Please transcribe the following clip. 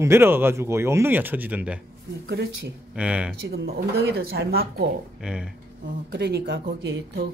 내려가가지고 엉덩이가 처지던데. 그렇지. 예. 지금 뭐 엉덩이도 잘 맞고, 예. 그러니까 거기 더.